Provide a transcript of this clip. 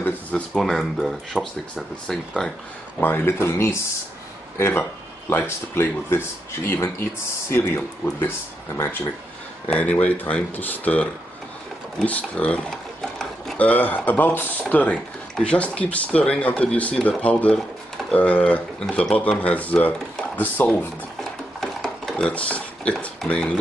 This is a spoon and chopsticks at the same time. My little niece, Eva, likes to play with this. She even eats cereal with this. Imagine it. Anyway, time to stir. We stir. About stirring, you just keep stirring until you see the powder in the bottom has dissolved. That's it mainly.